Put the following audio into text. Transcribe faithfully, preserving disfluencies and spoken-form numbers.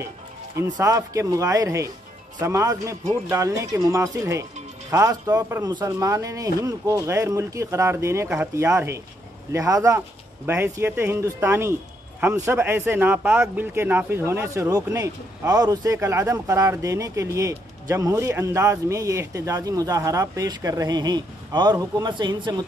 इंसाफ के मुगायर है, समाज में फूट डालने के मुमासिल है, ख़ास तौर पर मुसलमान हिंद को गैर मुल्की करार देने का हथियार है। लिहाजा बहैसियत हिंदुस्तानी हम सब ऐसे नापाक बिल के नाफिज होने से रोकने और उसे कलअदम करार देने के लिए जमहूरी अंदाज में ये एहतजाजी मुजाहरा पेश कर रहे हैं और हुकूमत से हिंद से।